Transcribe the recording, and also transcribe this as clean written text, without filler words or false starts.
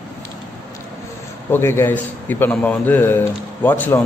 Okay guys, இப்போ நம்ம வந்து வாட்சில்.